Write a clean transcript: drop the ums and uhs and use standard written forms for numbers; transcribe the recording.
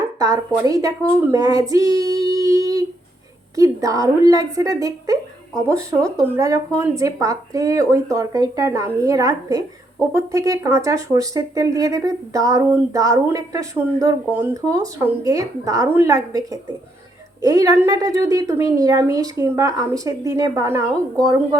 তারপরেই দেখো ম্যাজিক, কি দারুণ লাগছে এটা দেখতে। অবশ্য তোমরা যখন যে পাত্রে ওই তরকারিটা নামিয়ে রাখবে, ওপর থেকে কাঁচা সর্ষের তেল দিয়ে দেবে, দারুণ দারুণ একটা সুন্দর গন্ধ, সঙ্গে দারুণ লাগবে খেতে। এই রান্নাটা যদি তুমি নিরামিষ কিংবা আমিষের দিনে বানাও, গরম গরম।